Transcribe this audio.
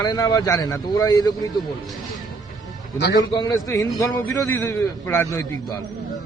না বা জানে না, তো ওরা এরকমই তো বলবে। তৃণমূল কংগ্রেস তো হিন্দু ধর্ম বিরোধী রাজনৈতিক দল।